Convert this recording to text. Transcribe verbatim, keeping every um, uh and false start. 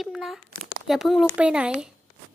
นะ อย่าเพิ่งลุกไปไหน